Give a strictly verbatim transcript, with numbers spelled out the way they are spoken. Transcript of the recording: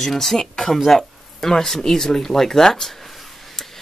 As you can see, it comes out nice and easily like that.